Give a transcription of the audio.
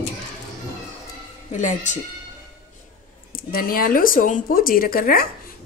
ఇలాచి, ధనియాలు, సోంపు, జీలకర్ర.